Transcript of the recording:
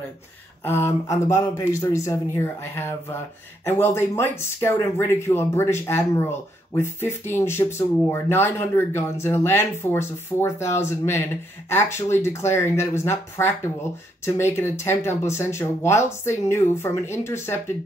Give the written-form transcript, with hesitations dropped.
On the bottom of page 37 here, I have, and while they might scout and ridicule a British admiral with 15 ships of war, 900 guns, and a land force of 4,000 men, actually declaring that it was not practicable to make an attempt on Placentia, whilst they knew from an intercepted